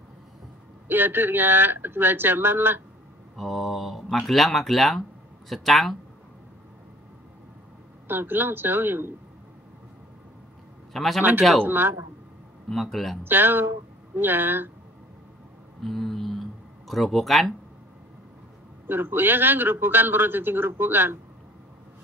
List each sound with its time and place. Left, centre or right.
0.8 s a man's voice: right
3.3 s speech: centre
8.1 s a man's voice: right
10.9 s a man's voice: centre
11.6 s a man's voice: right
12.6 s speech: centre
13.2 s a man's voice: right
15.8 s a sound: centre
18.9 s a man's voice: right